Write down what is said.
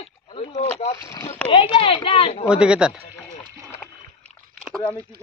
ওইদিকে দেন। আমি কি?